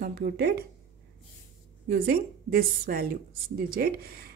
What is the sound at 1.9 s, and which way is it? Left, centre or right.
A woman's voice, right.